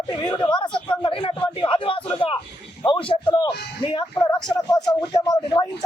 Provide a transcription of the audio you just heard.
వీరుడి వారసత్వం కలిగినటువంటి ఆదివాసులుగా భవిష్యత్తులో మీ హక్కుల రక్షణ కోసం ఉద్యమాలు నిర్వహించాలి.